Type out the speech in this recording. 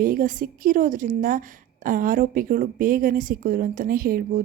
ಬೇಗ ಸಿಕ್ಕಿರೋದ್ರಿಂದ ಆರೋಪಿಗಳು ಬೇಗನೆ ಸಿಕ್ಕಿದ್ರು ಅಂತಲೇ ಹೇಳ್ಬೋದು.